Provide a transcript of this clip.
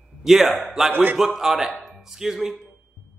Yeah, like we booked all that. Excuse me?